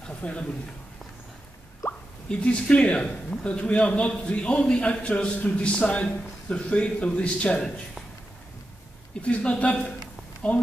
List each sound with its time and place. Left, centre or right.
0.0 s a man's voice: centre
2.2 s a man's voice: centre
9.2 s a man's voice: centre